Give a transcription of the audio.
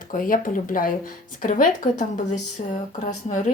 Я полюбляю з креветкою, там були з красною.